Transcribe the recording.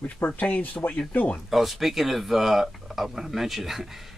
Which pertains to what you're doing. Oh, speaking of, I'm going to mention.